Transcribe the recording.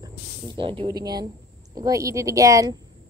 He's going to do it again. You're going to eat it again.